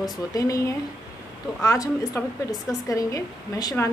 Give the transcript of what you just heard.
वो सोते नहीं हैं। तो आज हम इस टॉपिक पे डिस्कस करेंगे। मैं शिवानी।